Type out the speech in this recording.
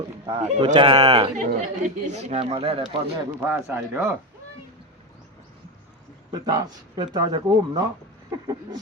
ตุจ้า เออ แม่มาแล้ว ได้พ่อแม่พึ่งพาอาศัยเด้อ เป็นตาจากอุ้มเนาะ